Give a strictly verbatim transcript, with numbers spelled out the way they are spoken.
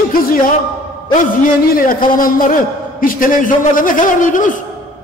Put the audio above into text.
Kızı ya. Öz yeğeniyle yakalananları hiç televizyonlarda ne kadar duydunuz?